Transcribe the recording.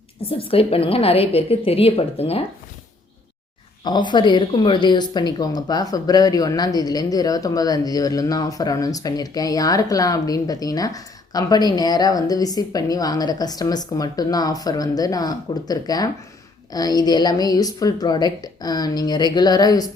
Subscribe பண்ணுங்கள், நிறைய பேருக்கு தெரியப்படுத்துங்க. ஆஃபர் இருக்கும் பொழுதே யூஸ் பண்ணிக்கோங்கப்பா. பிப்ரவரி 1ஆம் தேதியிலேருந்து 29ஆம் தேதி வரலும் தான் ஆஃபர் அனௌன்ஸ் பண்ணியிருக்கேன். யாருக்கெல்லாம் அப்படின்னு பார்த்தீங்கன்னா, கம்பெனி நேராக வந்து விசிட் பண்ணி வாங்குகிற கஸ்டமர்ஸ்க்கு மட்டும்தான் ஆஃபர் வந்து நான் கொடுத்துருக்கேன். இது எல்லாமே யூஸ்ஃபுல் ப்ராடக்ட். நீங்கள் ரெகுலராக யூஸ்.